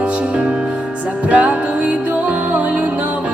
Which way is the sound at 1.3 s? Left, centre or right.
Centre.